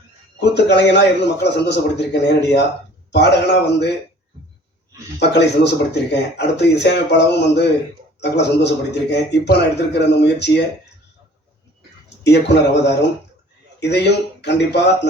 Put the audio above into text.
கூத்து கலைஞனாக இருந்து மக்களை சந்தோஷப்படுத்தியிருக்கேன். நேரடியாக பாடகனாக வந்து மக்களை சந்தோஷப்படுத்தியிருக்கேன். அடுத்து இசையமைப்பாளரும் வந்து மக்களை சந்தோஷப்படுத்தியிருக்கேன். இப்போ நான் எடுத்திருக்கிற அந்த முயற்சியை இயக்குனர் அவதாரம், இதையும் கண்டிப்பாக.